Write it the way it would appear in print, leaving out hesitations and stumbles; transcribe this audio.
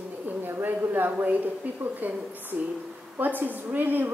In a regular way that people can see. What is really